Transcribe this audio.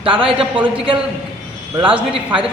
তারা এটা পলিটিক্যাল রাজনৈতিক ফায়দা।